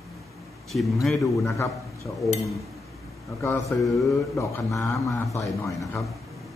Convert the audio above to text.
ชิมให้ดูนะครับชะอม แล้วก็ซื้อดอกคะน้ามาใส่หน่อยนะครับ